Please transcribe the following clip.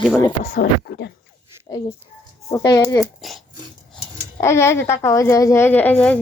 জীবনে পাঁচ পিঠা। এই যে ওকে, এই যে এই যে এই যে তাকাও, এই যে এই যে এই যে এই যে।